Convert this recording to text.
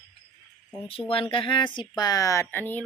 หงสุวรรณก็50 บาท อันนี้